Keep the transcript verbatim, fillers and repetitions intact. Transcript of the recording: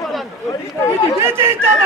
მიდი, მიდი.